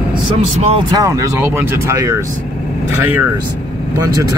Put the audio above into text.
Some small town. There's a whole bunch of tires. Tires. Bunch of tires.